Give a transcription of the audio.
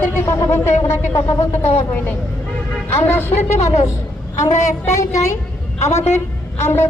কথা বলতে, ওনাকে কথা বলতে দেওয়া হয় নাই। আমরা শিল্পী মানুষ, আমরা একটাই চাই, আমরা।